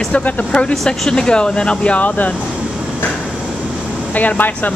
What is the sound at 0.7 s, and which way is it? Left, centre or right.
Speech, centre.